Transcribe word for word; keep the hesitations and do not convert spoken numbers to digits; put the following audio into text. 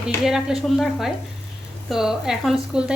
ভিজিয়ে রাখলে সুন্দর হয়। তো এখন স্কুল।